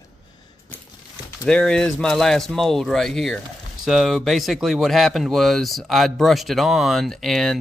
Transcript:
There is my last mold right here. So basically what happened was I brushed it on and